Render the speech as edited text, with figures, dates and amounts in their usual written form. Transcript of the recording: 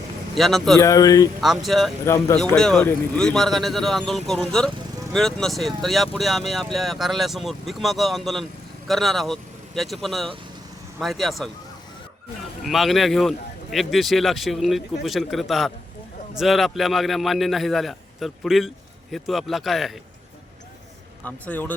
यानंतर यावेळी आमच्या एवढे रामदास गायकवाड यांनी दिलेली विविध मार्गाने जर आंदोलन करून जर मिळत नसेल तर यापुढे आम्ही आपल्या कार्यालयासमोर भिकमाग आंदोलन करणार आहोत, याची पण माहिती असावी. मागण्या घेऊन एक दिवसीय लाक्षणिक उपोषण करत आहात. जर आपल्या मागण्या मान्य नाही झाल्या तर पुढील हेतू आपला काय आहे? आमचं एवढं.